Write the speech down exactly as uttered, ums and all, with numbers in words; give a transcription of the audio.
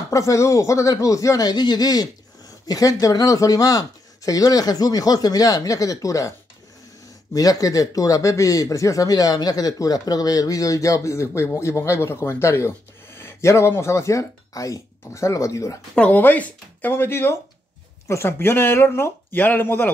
Profe Du, J T Producciones, D G D, mi gente, Bernardo Solimán, seguidores de Jesús, mi José, mirad, mirad qué textura. Mirad qué textura, Pepi, preciosa, mira, mirad qué textura. Espero que veáis el vídeo y ya y pongáis vuestros comentarios. Y ahora vamos a vaciar ahí, para pasar la batidora. Bueno, como veis, hemos metido los champiñones en el horno y ahora le hemos dado la